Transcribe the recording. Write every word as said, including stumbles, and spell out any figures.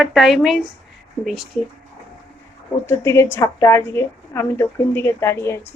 টাইমেই বৃষ্টি। উত্তর দিকের ঝাপটা আজকে, আমি দক্ষিণ দিকে দাঁড়িয়ে আছি।